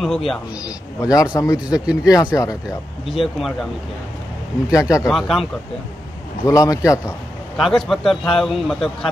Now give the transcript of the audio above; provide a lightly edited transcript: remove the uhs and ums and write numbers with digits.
हो गया हम। बाजार समिति से किनके यहाँ से आ रहे थे आप? विजय कुमार गामी के यहाँ। उनके यहाँ क्या करते? वहाँ काम करते हैं। झोला में क्या था? कागज पत्थर था, मतलब।